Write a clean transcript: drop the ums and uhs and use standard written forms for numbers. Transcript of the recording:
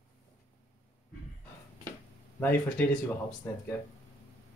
Nein, ich verstehe das überhaupt nicht, gell?